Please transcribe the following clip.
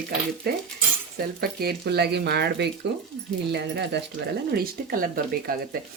ಆಗುತ್ತೆ. ಸ್ವಲ್ಪ ಕೇರ್ಫುಲ್ಲಾಗಿ ಮಾಡಬೇಕು, ಇಲ್ಲಾಂದರೆ ಅದಷ್ಟು ಬರಲ್ಲ. ನೋಡಿ, ಇಷ್ಟು ಕಲರ್ ಬರಬೇಕಾಗತ್ತೆ.